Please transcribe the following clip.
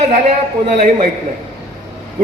झाल्या कोणालाही माहीत नाही.